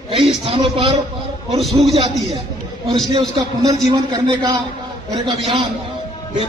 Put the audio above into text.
कई स्थानों पर और सूख जाती है और इसलिए उसका पुनर्जीवन करने का और एक अभियान।